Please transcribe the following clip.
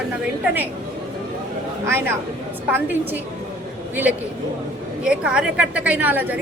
అన్న వెంటనే ఆయన స్పందించి వీళ్ళకి ఏ కార్యకర్తకైనా అలా జరిగి.